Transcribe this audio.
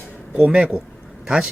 꼬매고 다시.